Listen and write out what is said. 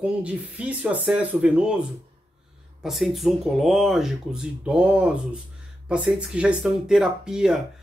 Com difícil acesso venoso, pacientes oncológicos, idosos, pacientes que já estão em terapia